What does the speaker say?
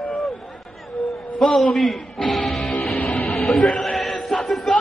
Follow me. Adrenaline starts to flow.